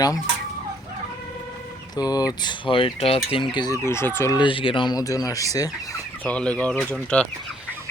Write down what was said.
তো 6টা 3 কেজি 240 গ্রাম ওজন আসছে। তাহলে গড় ওজনটা